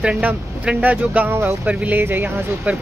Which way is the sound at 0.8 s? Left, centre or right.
Right.